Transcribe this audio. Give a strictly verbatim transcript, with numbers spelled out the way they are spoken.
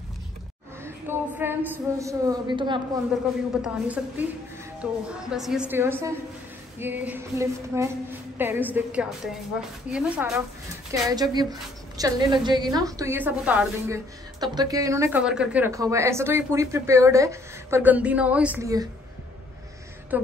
तो फ्रेंड्स बस अभी तो मैं आपको अंदर का व्यू बता नहीं सकती, तो बस ये स्टेयर्स हैं, ये लिफ्ट में टेरेस देख के आते हैं एक बार। ये ना सारा क्या है, जब ये चलने लग जाएगी ना तो ये सब उतार देंगे, तब तक ये इन्होंने कवर करके रखा हुआ है। ऐसे तो ये पूरी प्रिपेयर्ड है पर गंदी ना हो इसलिए। तो।